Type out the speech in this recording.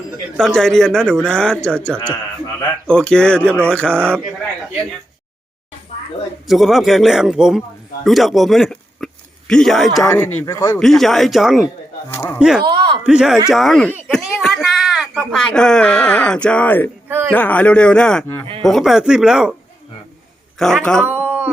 ตั้งใจเรียนนะหนูนะจ้ะจ้ะจ้ะ เอาละ โอเค เรียบร้อยครับ สุขภาพแข็งแรงผม รู้จักผมไหมเนี่ยพี่ชายจัง พี่ชายจัง เนี่ย พี่ชายจัง ก็นี่ว่านาเขาพาย เออใช่นะหายเร็วๆนะ ผมก็80แล้ว ครับครับ